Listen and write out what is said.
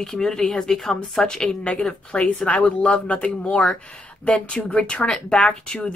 Community has become such a negative place, and I would love nothing more than to return it back to